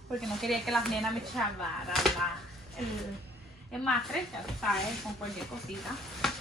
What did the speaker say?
Porque no quería que las nenas me chavaran el mattress, ya tú sabes, con cualquier cosita.